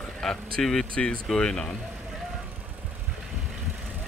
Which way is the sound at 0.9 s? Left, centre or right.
Centre.